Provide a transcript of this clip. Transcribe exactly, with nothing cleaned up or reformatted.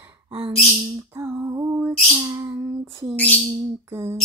Ang thấu thang chinh.